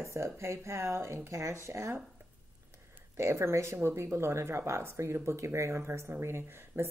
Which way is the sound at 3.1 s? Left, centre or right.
Right.